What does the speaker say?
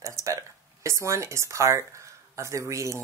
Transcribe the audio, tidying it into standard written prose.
That's better. This one is part of the reading.